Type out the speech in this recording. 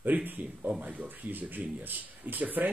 Read him. Oh my God, he is a genius. It's a French.